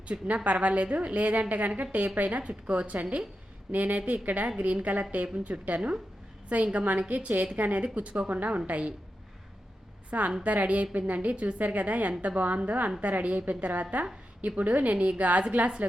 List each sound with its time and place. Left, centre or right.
0.1 s a woman's voice: right
10.1 s a woman's voice: right